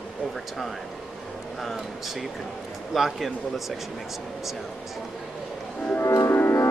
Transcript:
Over time. So you could lock in, well, let's actually make some sounds.